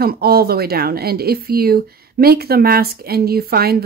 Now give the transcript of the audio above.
Come all the way down. And if you make the mask and you find